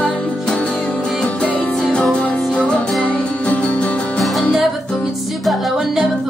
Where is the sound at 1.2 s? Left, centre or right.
Centre.